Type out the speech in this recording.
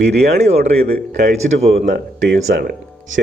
Biryani order ചെയ്ത് കഴിച്ചിട്ട് പോകുന്ന ടീംസാണ്.